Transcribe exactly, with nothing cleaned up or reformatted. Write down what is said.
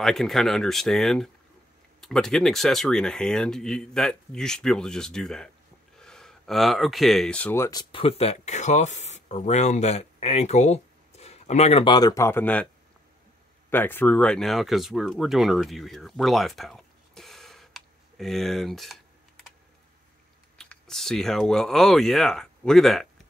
I can kinda understand. But to get an accessory in a hand, you, that you should be able to just do that. Uh, okay, so let's put that cuff around that ankle. I'm not gonna bother popping that back through right now 'cause we're, we're doing a review here. We're live, pal. And let's see how well... Oh, yeah. Look at that.